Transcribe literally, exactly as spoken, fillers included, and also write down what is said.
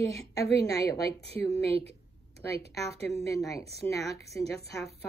Every night like to make like after midnight snacks and just have fun.